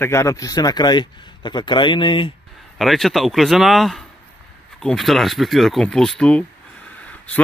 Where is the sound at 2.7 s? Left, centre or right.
Centre.